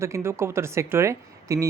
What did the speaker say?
কিন্তু কবুতর সেক্টরে তিনি।